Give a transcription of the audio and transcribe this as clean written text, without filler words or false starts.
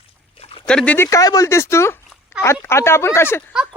तर दीदी, काय बोलतेस तू? आता आपण कसे?